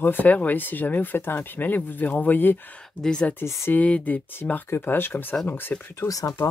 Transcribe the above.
Refaire, vous voyez, si jamais vous faites un Happy Mail et vous devez renvoyer des ATC, des petits marque-pages comme ça, donc c'est plutôt sympa.